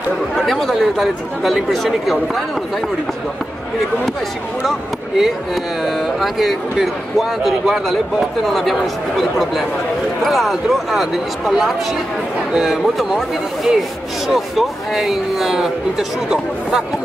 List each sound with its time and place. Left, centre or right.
0.4 s speech: centre
4.6 s speech: centre